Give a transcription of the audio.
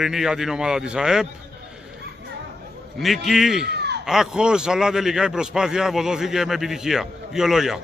Για την ομάδα της ΑΕΠ. Νίκη, άγχος, αλλά τελικά η προσπάθεια αποδόθηκε με επιτυχία. Δύο λόγια.